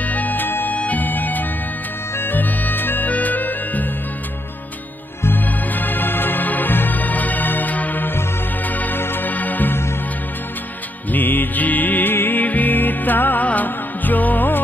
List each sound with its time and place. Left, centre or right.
0.0 s music: left
5.2 s music: left
11.1 s music: left